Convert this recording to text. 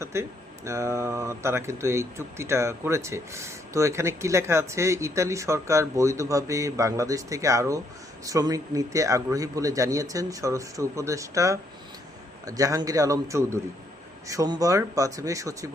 সাথে তারা কিন্তু এই চুক্তিটা করেছে। তো এখানে কি লেখা আছে? ইতালি সরকার বৈধভাবে বাংলাদেশ থেকে আরও শ্রমিক নিতে আগ্রহী বলে জানিয়েছেন স্বরাষ্ট্র উপদেষ্টা জাহাঙ্গীর আলম চৌধুরী। সোমবার 5 মে সচিবালয়ে।